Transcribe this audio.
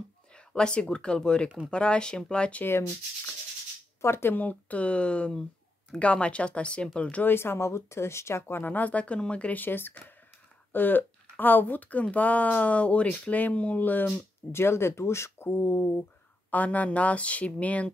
La sigur că îl voi recumpăra și îmi place foarte mult gama aceasta Simple Joys. Am avut și cea cu ananas, dacă nu mă greșesc. A avut cândva Oriflame-ul gel de duș cu ananas și mentă.